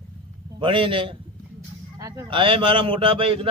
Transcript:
ભણીને. આ મારા મોટા ભાઈ.